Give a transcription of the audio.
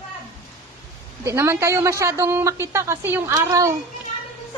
Di naman kayo masyadong makita kasi yung araw.